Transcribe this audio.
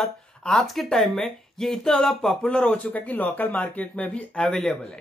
आज के टाइम में ये इतना ज्यादा पॉपुलर हो चुका है कि लोकल मार्केट में भी अवेलेबल है।